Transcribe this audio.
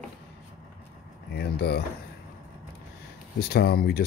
And this time we just